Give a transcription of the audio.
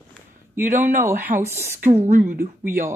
You don't know how screwed we are.